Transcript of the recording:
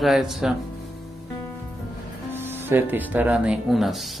С этой стороны у нас